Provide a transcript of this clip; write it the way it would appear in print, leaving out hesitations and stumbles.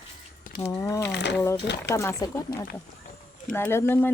ഓ, ഓളോട് തമാശക്ക് പറഞ്ഞു കേട്ടോ. എന്നാലൊന്നും.